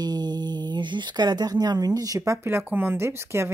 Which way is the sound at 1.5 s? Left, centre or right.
Right.